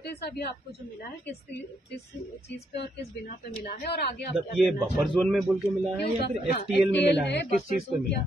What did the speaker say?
Notice अभी आपको जो मिला है, किस किस चीज पे और किस बिना पे मिला है और आगे आप क्या मतलब ये बफर जोन में बोल के मिला है या फिर FTL में मिला है, किस चीज पे मिला है?